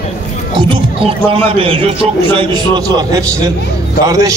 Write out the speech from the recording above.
Kutup kurtlarına benziyor. Çok güzel bir suratı var hepsinin. Kardeş.